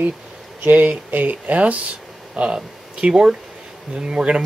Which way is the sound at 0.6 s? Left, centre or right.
Right.